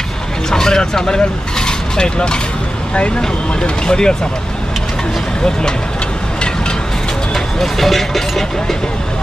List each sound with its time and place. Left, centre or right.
0.5 s speech: centre
3.6 s speech: left
5.4 s speech: centre
7.3 s speech: centre